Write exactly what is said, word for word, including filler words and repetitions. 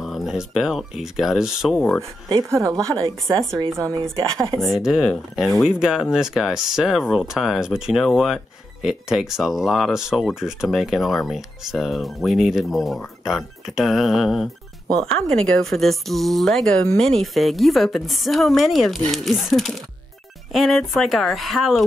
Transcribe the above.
On his belt, he's got his sword. They put a lot of accessories on these guys. They do. And we've gotten this guy several times, but you know what? It takes a lot of soldiers to make an army, so we needed more. Dun, dun, dun. Well, I'm gonna go for this Lego minifig. You've opened so many of these. And it's like our Halloween.